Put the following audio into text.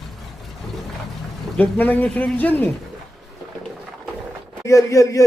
Dökmeden götürebilecek misin? Gel gel gel.